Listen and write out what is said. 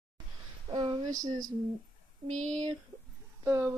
This is me.